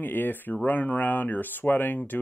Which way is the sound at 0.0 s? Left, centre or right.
Left.